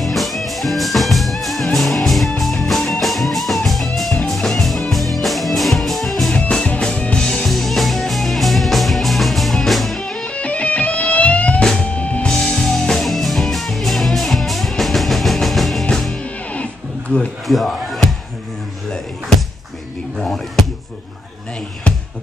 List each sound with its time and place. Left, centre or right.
0.0 s music: centre
6.5 s music: centre
7.4 s music: centre
11.6 s music: centre
12.0 s music: centre
12.3 s music: centre
17.5 s music: centre
20.2 s a sound: centre